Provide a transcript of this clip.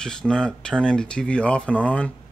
Just not turning the TV off and on.